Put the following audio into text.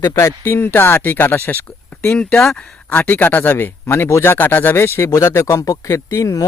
প্রায় 3টা আটি কাটা শেষ, 3টা আটি কাটা যাবে, মানে বোঝা কাটা যাবে। সেই বোঝাতে কমপক্ষে 3 মণ।